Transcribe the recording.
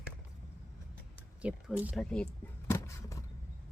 เก็บผลผลิต